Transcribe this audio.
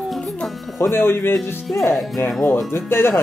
骨をイメージして、麺を絶対だから。